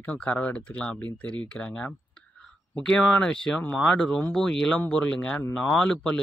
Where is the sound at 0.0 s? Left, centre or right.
Centre.